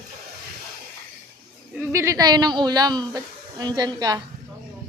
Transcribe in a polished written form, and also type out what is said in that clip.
Bibili tayo ng ulam. Ba't nandyan ka?